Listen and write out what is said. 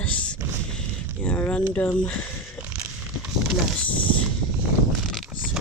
Yeah, random glass. So,